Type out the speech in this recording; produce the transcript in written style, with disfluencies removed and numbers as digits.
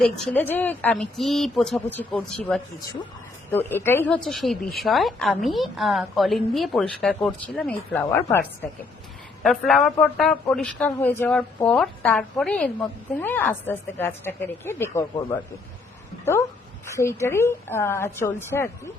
দেখছিলে যে আমি কি পোছাপুছি করছি বা কিছু, তো এটাই হচ্ছে সেই বিষয়। আমি কলিন দিয়ে পরিষ্কার করছিলাম এই ফ্লাওয়ার ভার্সটাকে। এবার ফ্লাওয়ার পটটা পরিষ্কার হয়ে যাওয়ার পর তারপরে এর মধ্যে আস্তে আস্তে গাছটাকে রেখে ডেকোর করবো আর কি। তো সেইটারই চলছে আর কি।